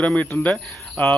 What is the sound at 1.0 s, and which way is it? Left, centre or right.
Speech, left.